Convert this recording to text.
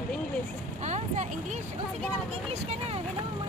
English. Ah, sa English? Oh, sige na, mag-English ka na. Hello, mga